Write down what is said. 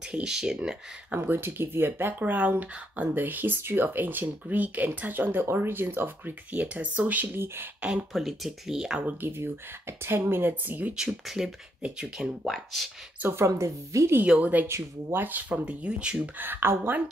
I'm going to give you a background on the history of ancient Greek and touch on the origins of Greek theater socially and politically. I will give you a 10 minutes YouTube clip that you can watch. So from the video that you've watched from the YouTube, I want